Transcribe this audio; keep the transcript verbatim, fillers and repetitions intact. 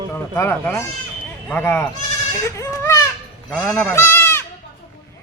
দাঁড়া দাঁড়া, বাঘা, দাঁড়া না বাঘা।